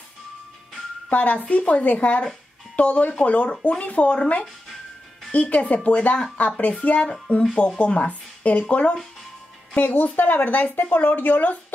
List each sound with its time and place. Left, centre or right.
1.1 s speech: left
9.8 s speech: left